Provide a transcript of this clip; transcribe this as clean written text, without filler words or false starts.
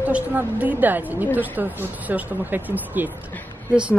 То, что надо доедать, а не то, что вот все, что мы хотим съесть. Здесь у